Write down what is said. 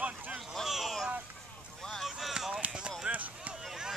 1, 2, 3, 4. Wrist.